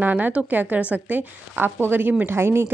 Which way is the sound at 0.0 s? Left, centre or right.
Right.